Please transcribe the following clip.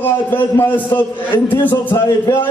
Weltmeister in dieser Zeit? Wer